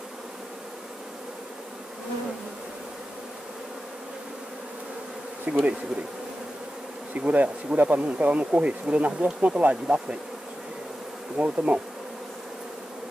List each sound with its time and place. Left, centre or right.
5.5 s speech: right
7.2 s speech: right
11.3 s speech: right